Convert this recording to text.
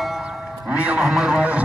میاں محمد وارث۔